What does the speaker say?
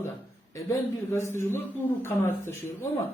Ben bir gazeteci olarak bunu kanaati taşıyorum ama.